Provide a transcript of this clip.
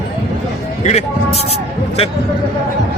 इकडे चल.